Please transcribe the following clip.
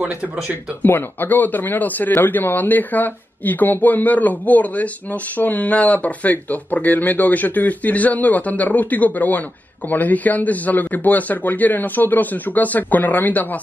Con este proyecto. Bueno, acabo de terminar de hacer la última bandeja y como pueden ver los bordes no son nada perfectos porque el método que yo estoy utilizando es bastante rústico, pero bueno, como les dije antes, es algo que puede hacer cualquiera de nosotros en su casa con herramientas básicas.